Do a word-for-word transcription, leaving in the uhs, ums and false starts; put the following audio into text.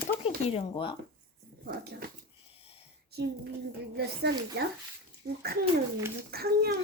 어떻게 기른 거야? 맞아. 지금 몇 살이죠? 육 학년이야. 육 학년.